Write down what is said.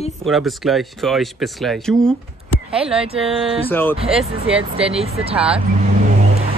Oder bis gleich. Für euch bis gleich. Tschüss. Hey Leute. Peace out. Es ist jetzt der nächste Tag.